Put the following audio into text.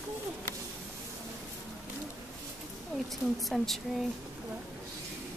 18th century.